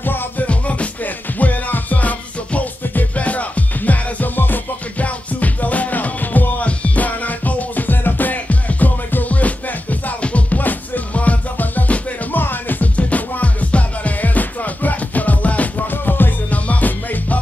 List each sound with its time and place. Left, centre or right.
0.0 s music: left
0.5 s music: left